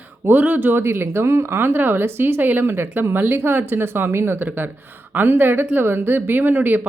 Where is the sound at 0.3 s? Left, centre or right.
Right.